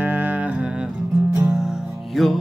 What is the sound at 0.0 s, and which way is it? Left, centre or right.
Music, right.